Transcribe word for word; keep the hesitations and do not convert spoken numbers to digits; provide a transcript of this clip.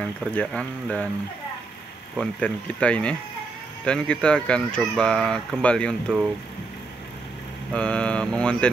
Kerjaan dan konten kita ini. Dan kita akan coba kembali untuk uh, mengonten.